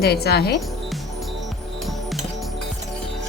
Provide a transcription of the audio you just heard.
द्यायचं आहे.